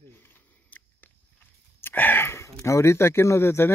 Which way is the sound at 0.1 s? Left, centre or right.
Left.